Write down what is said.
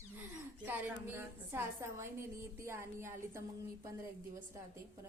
कारण मी 6-6 महिन्यांनी येते आणि आली तर मग मी 15 एक दिवस राहते.